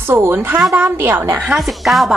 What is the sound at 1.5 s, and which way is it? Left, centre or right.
Speech, centre.